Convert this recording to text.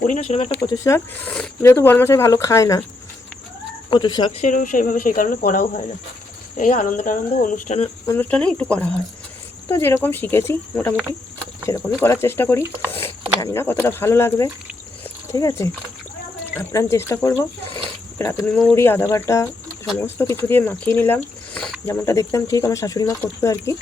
করি না সেরকম একটা কচুর শাক, যেহেতু বরমশাই ভালো খায় না কচুর শাক, সেরকম সেইভাবে সেই কারণে করাও হয় না। এই আনন্দ টানন্দ অনুষ্ঠানে অনুষ্ঠানে একটু করা হয়। তো যেরকম শিখেছি মোটামুটি সেরকমই করার চেষ্টা করি। জানি না কতটা ভালো লাগবে, ঠিক আছে, আপ্রাণ চেষ্টা করব। রাঁধুনি মৌরি, আদা বাটা সমস্ত কিছু দিয়ে মাখিয়ে নিলাম, যেমনটা দেখতাম ঠিক আমার শাশুড়ি মা করতো আর কি।